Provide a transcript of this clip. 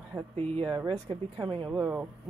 At the risk of becoming a little